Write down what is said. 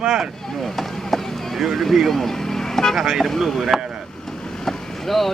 Mar. No. Yuk, lebih kamu. Kah, hai dulu raya dah.